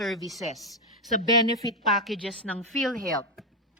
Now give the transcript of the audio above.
Services, sa benefit packages ng PhilHealth.